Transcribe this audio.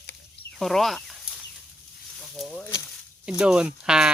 หัวเราะ โอ้โห ไอ้โดนหา